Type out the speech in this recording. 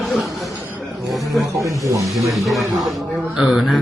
โอ้แสดงว่าเขาเป็นห่วงใช่ไหมถึงเข้ามาถาม เออน่า